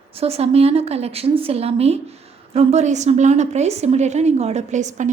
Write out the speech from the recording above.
So செம்மையான collections எல்லாமே ரொம்ப ரீசனபிளான ப்ரைஸ். இமிடியேட்டாக நீங்கள் ஆர்டர் ப்ளேஸ் பண்ணி.